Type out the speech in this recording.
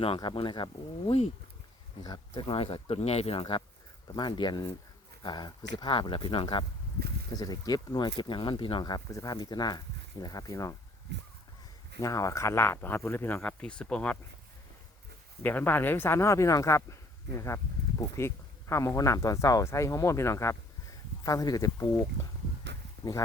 น้องครับเมื่อนะครับอุ้ย นี่ครับจักหน้อยกับต้นใหญ่พี่น้องครับ ประมาณเดือน พฤษภาคมแหละพี่น้องครับ จะได้เก็บหน่วยเก็บหยังมันพี่น้องครับพฤษภามิถุนานี่แหละครับพี่น้อง ยาวอะขาดลาดฮอตพุ่นเลยพี่น้องครับพริกซุปเปอร์ฮอต แบบบ้านๆแบบอีสานเฮาพี่น้องครับนี่ครับปลูกพริกห้ามโมโหน้ำตอนเช้าใส่ฮอร์โมนพี่น้องครับ ฟังทางพี่ก็จะปลูก นี่ครับ